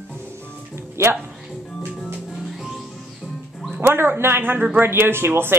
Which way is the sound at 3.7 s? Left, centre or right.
Right.